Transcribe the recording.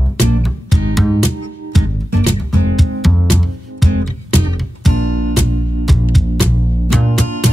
(no speech)